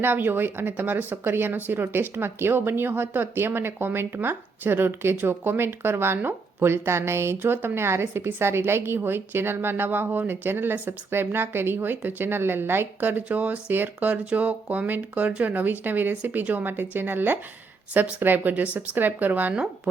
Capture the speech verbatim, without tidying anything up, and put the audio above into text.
બનાવ્યો હોય અને તમારો સક્કરિયાનો શીરો ટેસ્ટમાં કેવો બન્યો હતો તે મને કોમેન્ટમાં જરૂર કહેજો. કોમેન્ટ કરવાનું ભૂલતા નહીં. જો તમને આ રેસીપી સારી લાગી હોય, ચેનલમાં નવા હો ને ચેનલને સબસ્ક્રાઈબ ના કરી હોય તો ચેનલને લાઇક કરજો, શેર કરજો, કોમેન્ટ કરજો. નવી જ નવી રેસીપી જોવા માટે ચેનલને સબસ્ક્રાઈબ કરજો. સબસ્ક્રાઈબ કરવાનું.